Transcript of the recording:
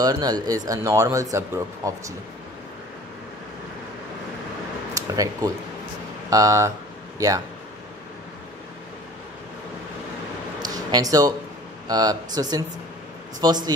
Kernel is a normal subgroup of G. Alright, cool. Yeah. And so, since firstly